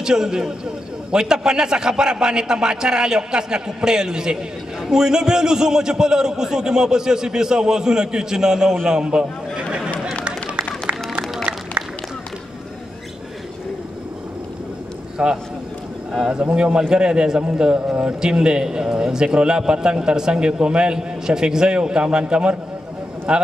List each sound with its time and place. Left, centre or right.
0.0 s a man's voice: centre
10.2 s run: right
15.2 s a man's voice: right
16.3 s a man's voice: right